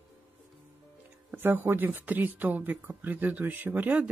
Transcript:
Заходим в 3 столбика предыдущего ряда.